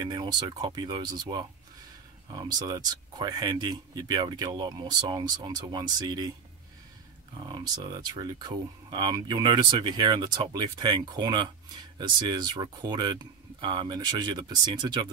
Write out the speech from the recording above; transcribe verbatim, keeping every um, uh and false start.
And then also copy those as well. Um, so that's quite handy. You'd be able to get a lot more songs onto one C D. Um, so that's really cool. Um, you'll notice over here in the top left hand corner, it says recorded, um, and it shows you the percentage of the